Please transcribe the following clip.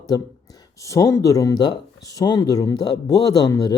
Son durumda bu adamları.